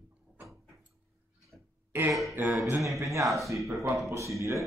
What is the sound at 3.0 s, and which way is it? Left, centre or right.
Speech, right.